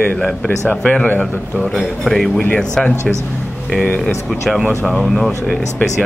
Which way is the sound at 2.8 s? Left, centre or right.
Centre.